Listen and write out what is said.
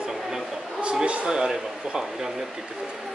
さんがなんか酢飯さえあればご飯いらんねって言ってたじゃん。